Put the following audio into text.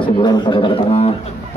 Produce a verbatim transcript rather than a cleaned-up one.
Sembilan pada tengah.